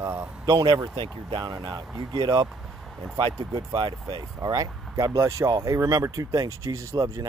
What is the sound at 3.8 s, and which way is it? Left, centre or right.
Speech, right.